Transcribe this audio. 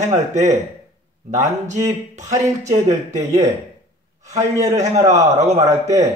행할 때 난지 8일째 될 때에 할례를 행하라 라고 말할 때.